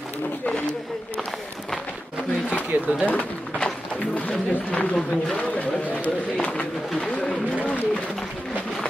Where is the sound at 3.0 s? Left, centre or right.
Left.